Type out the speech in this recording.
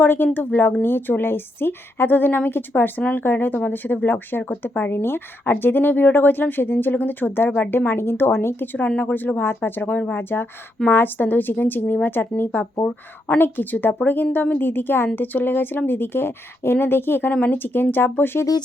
পরে কিন্তু ভ্লগ নিয়ে চলে এসেছি। এতদিন আমি কিছু পার্সোনাল কারণে তোমাদের সাথে ভ্লগ শেয়ার করতে পারিনি। আর যেদিন এই ভিডিওটা করেছিলাম সেদিন ছিল কিন্তু ছোদ্দার বার্থডে। মানে কিন্তু অনেক কিছু রান্না করেছিল, ভাত, 5 রকমের ভাজা, মাছ, তন্দুরি চিকেন, চিংড়ি মাছ, চাটনি, পাঁপড়, অনেক কিছু। তারপরে কিন্তু আমি দিদিকে আনতে চলে গেছিলাম। দিদিকে এনে দেখি এখানে মানে চিকেন চাপ বসিয়ে দিয়েছে।